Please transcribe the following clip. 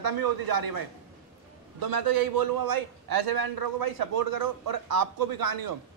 खत्म ही होती जा रही है भाई। तो मैं तो यही बोलूँगा भाई, ऐसे वेंडरों को भाई सपोर्ट करो और आपको भी खानी हो।